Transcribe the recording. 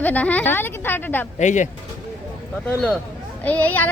না, হ্যাঁ, তাহলে কিন্তু একটা ডাব। এই যে কত হলো? এই।